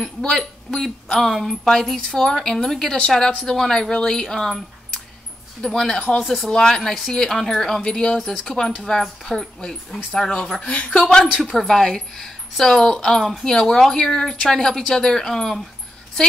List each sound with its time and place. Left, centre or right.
0.2 s speech: centre
10.6 s a woman's voice: left